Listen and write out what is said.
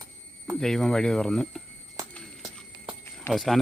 ദൈവം വഴി തുറന്നു. അവസാന.